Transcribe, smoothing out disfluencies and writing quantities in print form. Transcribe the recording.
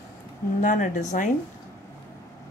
முந்தான டிசைன்.